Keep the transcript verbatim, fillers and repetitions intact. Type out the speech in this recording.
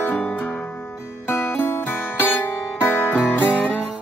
(no speech)